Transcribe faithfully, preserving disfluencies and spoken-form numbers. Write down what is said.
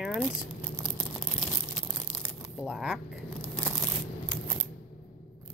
And black.